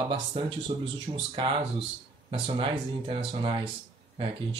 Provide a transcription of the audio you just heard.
Bastante sobre os últimos casos nacionais e internacionais que a gente